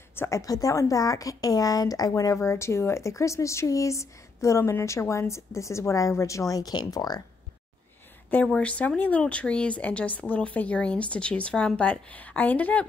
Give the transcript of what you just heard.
So I put that one back and I went over to the Christmas trees, the little miniature ones. This is what I originally came for. There were so many little trees and just little figurines to choose from, but I ended up